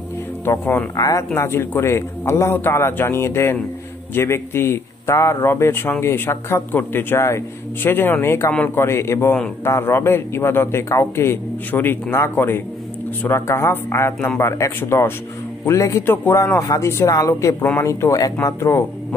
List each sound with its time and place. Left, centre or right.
0.5 s a man's voice: left
0.9 s speech: left
1.3 s a man's voice: left
16.5 s speech: left
18.6 s speech: left